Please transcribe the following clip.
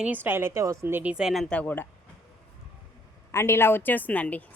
Style అయితే వస్తుంది design అంతా కూడా. అండ్ ఇలా వచ్చేస్తుందండి.